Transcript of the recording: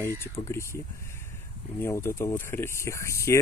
Мои типа грехи. Мне вот это вот